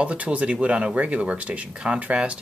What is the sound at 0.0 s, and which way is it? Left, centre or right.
Speech, right.